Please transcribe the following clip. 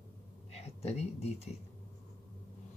الحتة دي dt.